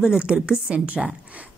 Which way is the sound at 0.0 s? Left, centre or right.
Centre.